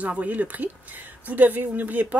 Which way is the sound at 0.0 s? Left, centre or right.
Right.